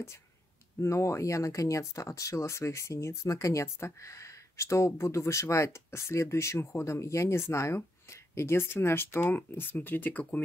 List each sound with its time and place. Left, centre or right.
0.7 s speech: left